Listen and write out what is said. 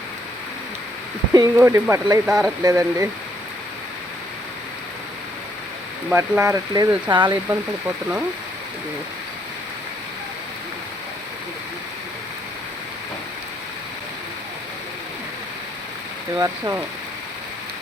ఇంకోటి బట్టలు అయితే ఆరట్లేదండి, బట్టలు ఆరట్లేదు, చాలా ఇబ్బంది పడిపోతున్నాం. ఇది ఈ వర్షం.